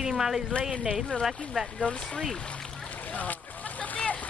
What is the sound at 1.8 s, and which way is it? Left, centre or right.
Speech, left.